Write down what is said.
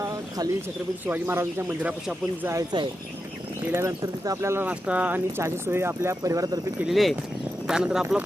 खाली छत्रपती शिवाजी महाराजांच्या मंदिरापाशी आपण जायचं आहे. गेल्यानंतर तिथं आपल्याला नाश्ता आणि चहाची सोय आपल्या परिवारातर्फे केलेली आहे. त्यानंतर आपला.